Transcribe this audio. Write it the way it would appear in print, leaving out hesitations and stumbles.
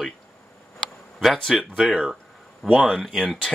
That's it there. 1 in 10.